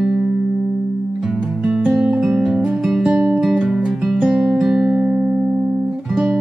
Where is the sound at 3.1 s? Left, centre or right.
Centre.